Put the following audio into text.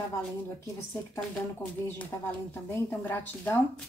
Tá valendo aqui, você que tá lidando com Virgem tá valendo também. Então, gratidão.